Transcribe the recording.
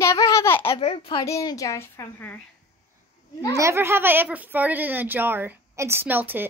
Never have I ever farted in a jar from her. No. Never have I ever farted in a jar and smelt it.